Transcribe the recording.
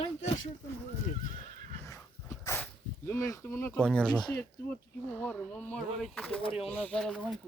Та що там говорити? Думаєш, що воно там Коні ржу. більше, як ті от такі гори, воно може вийти до гори, вона зараз легонько.